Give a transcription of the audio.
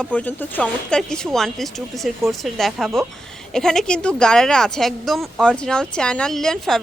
পর্যন্ত চমৎকার কিছু one piece two পিসের কোর্সের দেখাবো। এখানে কিন্তু গারারা আছে, একদম original China linen.